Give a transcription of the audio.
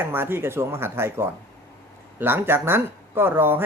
งมาที่กระทรวงมหาดไทยก่อน หลังจากนั้นก็รอให้